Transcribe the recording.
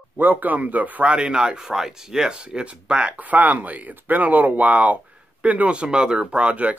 Welcome to Friday Night Frights. Yes, it's back, finally. It's been a little while. Been doing some other projects.